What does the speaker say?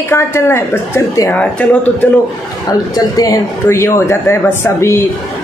कहाँ चलना है, बस चलते हैं, चलो तो चलो हम चलते हैं। तो ये हो जाता है बस अभी।